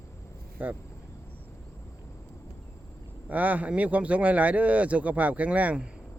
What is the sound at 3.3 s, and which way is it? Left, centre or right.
Speech, right.